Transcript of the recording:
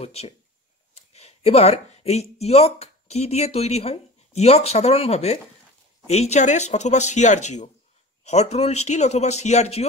হচ্ছে। এবার এই ইয়ক কি দিয়ে তৈরি হয়? ইয়ক সাধারণভাবে HRS অথবা সিআরজিও, hot role still অথবা সিআরজিও।